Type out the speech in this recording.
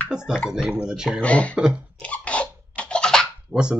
That's not the name of the channel. What's the